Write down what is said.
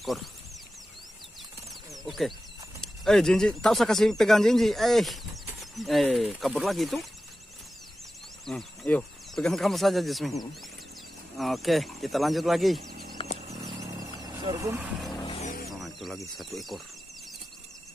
Ekor. Oke. Jinji, tak usah kasih pegang Jinji. Kabur lagi itu. Ayo, pegang kamu saja, Jasmine. Oke, kita lanjut lagi. Nah, itu lagi satu ekor.